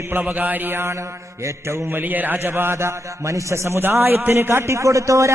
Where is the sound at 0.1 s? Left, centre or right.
Right.